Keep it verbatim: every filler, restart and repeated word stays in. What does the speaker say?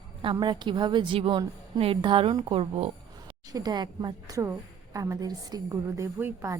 আমরা কিভাবে জীবন নির্ধারণ করব, সেটা একমাত্র আমাদের শ্রী গুরুদেবই পারে।